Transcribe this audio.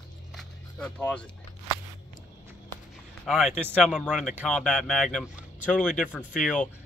Go ahead, pause it. All right, this time I'm running the Combat Magnum. Totally different feel.